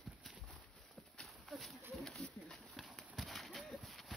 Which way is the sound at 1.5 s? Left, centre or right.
Centre.